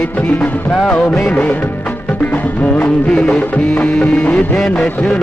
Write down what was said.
তাও মেনে মন দিয়েছি জেনে শুনে।